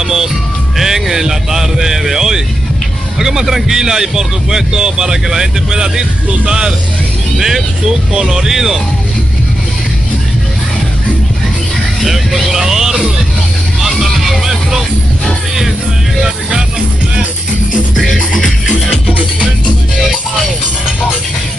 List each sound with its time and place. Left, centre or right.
0.0 s music: centre
3.2 s a man's voice: centre
7.3 s speech: centre
12.0 s speech: centre
12.6 s speech: centre
13.7 s music: centre
16.2 s speech: right
17.9 s music: centre